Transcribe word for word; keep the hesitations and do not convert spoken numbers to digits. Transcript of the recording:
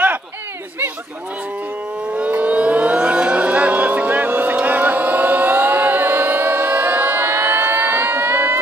Rustig blijven, rustig blijven, rustig blijven.